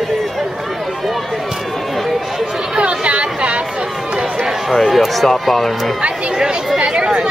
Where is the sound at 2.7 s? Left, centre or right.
Right.